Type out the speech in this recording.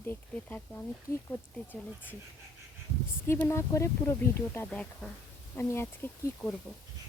দেখতে থাকো আমি কি করতে চলেছি, স্কিপ না করে পুরো ভিডিওটা দেখো আমি আজকে কি করব।